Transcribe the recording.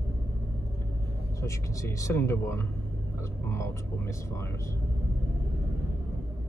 So as you can see, cylinder 1 has multiple misfires.